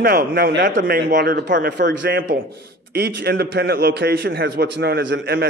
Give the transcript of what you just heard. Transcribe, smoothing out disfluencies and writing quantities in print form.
No, not the main water department. For example, each independent location has what's known as an